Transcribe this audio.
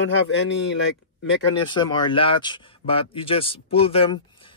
Don't have any like mechanism or latch, but you just pull them.